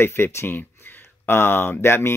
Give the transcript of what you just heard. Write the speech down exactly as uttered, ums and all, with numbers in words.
fifteen. Um, that means